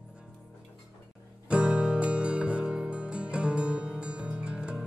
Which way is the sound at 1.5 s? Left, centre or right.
Centre.